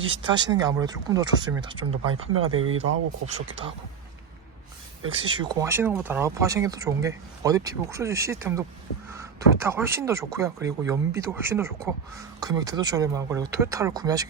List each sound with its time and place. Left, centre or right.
0.0 s speech: centre
2.5 s speech: right
5.1 s speech: centre